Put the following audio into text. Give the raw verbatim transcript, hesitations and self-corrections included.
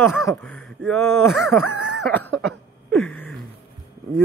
Yo.